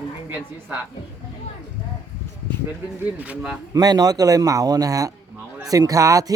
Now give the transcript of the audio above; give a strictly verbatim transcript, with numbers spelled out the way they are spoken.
วิงเวียนศีรษะ เป็นวินวินเพิ่นว่า แม่น้อยก็เลยเหมานะฮะ เหมาแล้ว สินค้าที่